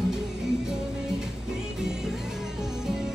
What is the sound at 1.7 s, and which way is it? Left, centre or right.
Music, centre.